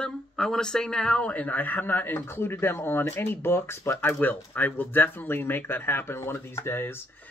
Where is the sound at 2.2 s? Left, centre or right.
Left.